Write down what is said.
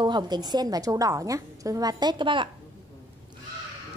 Hồng cánh sen và trâu đỏ nhá, chơi hoa Tết các bác ạ.